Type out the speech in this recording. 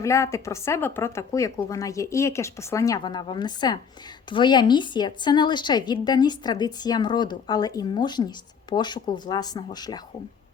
Про себе, про таку, яку вона є, і яке ж послання вона вам несе. Твоя місія – це не лише відданість традиціям роду, але і мужність пошуку власного шляху.